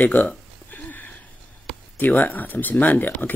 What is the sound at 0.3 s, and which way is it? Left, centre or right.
Burping, left.